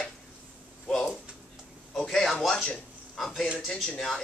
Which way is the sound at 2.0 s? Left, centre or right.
Centre.